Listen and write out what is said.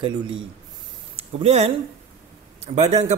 Keluli. Kemudian badan.